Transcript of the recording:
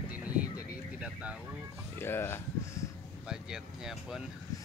Ini jadi tidak tahu ya budgetnya pun.